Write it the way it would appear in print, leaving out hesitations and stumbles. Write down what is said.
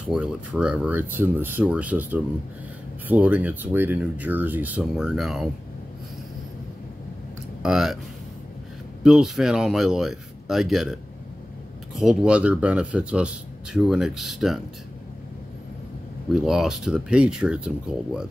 Toilet forever. It's in the sewer system, floating its way to New Jersey somewhere now. Bills fan all my life. I get it. Cold weather benefits us to an extent. We lost to the Patriots in cold weather.